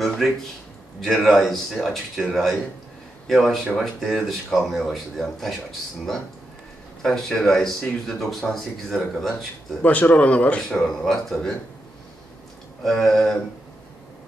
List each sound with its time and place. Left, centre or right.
1.0 s speech: centre
9.8 s speech: left
11.1 s speech: centre
12.8 s speech: centre